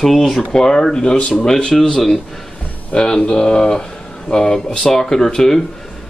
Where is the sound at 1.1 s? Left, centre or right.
Left.